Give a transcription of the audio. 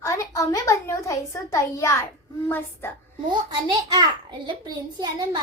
અને અમે બંને થઈશું તૈયાર મસ્ત. હું અને આ, એટલે પ્રિન્સી અને.